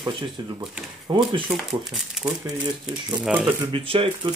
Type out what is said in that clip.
Почистить зубы. Вот еще кофе. Кофе есть еще. Да. Кто-то любит чай, кто-то.